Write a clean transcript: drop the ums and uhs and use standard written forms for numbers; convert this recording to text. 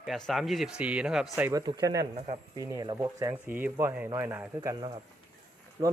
8324 นะครับใส่เบิร์ทุก channel นะครับ ปีนี้ระบบแสงสีบ่ให้น้อยหนาคือกันนะครับ